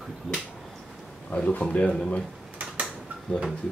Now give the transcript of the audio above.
Quick look. I look from there, never mind. Nothing.